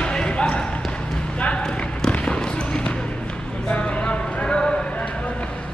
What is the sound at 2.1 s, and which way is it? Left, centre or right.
Basketball bounce, left.